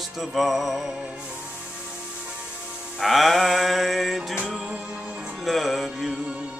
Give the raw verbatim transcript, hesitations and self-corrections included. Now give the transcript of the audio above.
Of all, I do love you.